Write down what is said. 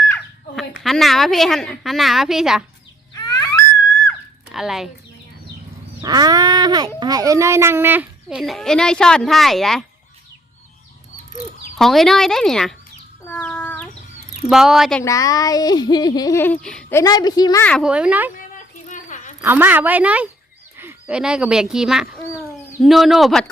หันหน้ามาพี่หันหน้ามาพี่จ้ะ อะไร ให้เอ้ยเนยนั่งนะเอ้ยเนยซ่อนท้ายได้ ของเอ้ยเนยได้นี่นะ บอจังได้ เอ้ยเนยไปขี่ม้าผู้เอ้ยเนย เอามาไว้เนย เอ้ยเนยก็เบียกขี่ม้า โนโนผัด